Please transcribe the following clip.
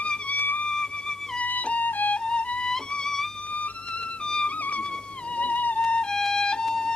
(no speech)